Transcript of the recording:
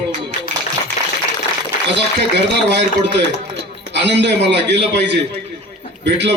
आज अख्ख्या घरदार बाहेर पडतंय. आनंद आहे मला. गेलं पाहिजे, भेटलं.